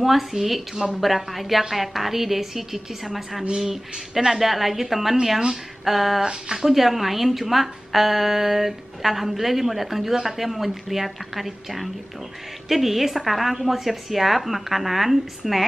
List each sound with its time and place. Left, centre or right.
0.0 s a woman's voice: centre
6.2 s speech: centre
6.7 s a woman's voice: centre